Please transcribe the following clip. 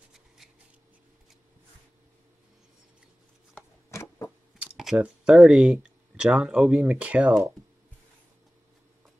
To 30, John Obi Mikel.